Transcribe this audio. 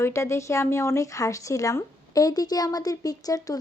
ওইটা দেখে আমি অনেক হাসছিলাম। এইদিকে আমাদের পিকচার।